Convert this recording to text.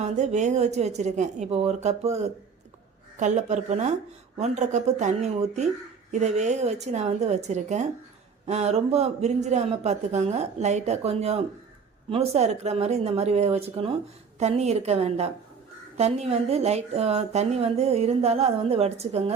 வந்து வேக வச்சு வச்சுருக்கேன். இப்போ ஒரு கப்பு கடலப்பருப்புனா 1.5 கப்பு தண்ணி ஊற்றி இதை வேக வச்சு நான் வந்து வச்சுருக்கேன். ரொம்ப விரிஞ்சிடாமல் பார்த்துக்கோங்க. லைட்டாக கொஞ்சம் முழுசாக இருக்கிற மாதிரி இந்த மாதிரி வேக வச்சுக்கணும். தண்ணி இருக்க வேண்டாம். தண்ணி வந்து தண்ணி வந்து இருந்தாலும் அதை வந்து வடிச்சுக்கோங்க.